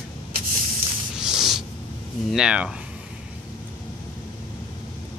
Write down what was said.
Now.